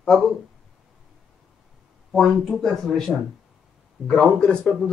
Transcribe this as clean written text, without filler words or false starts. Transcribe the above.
अब पॉइंट 2 का acceleration ground के रिस्पेक्ट में।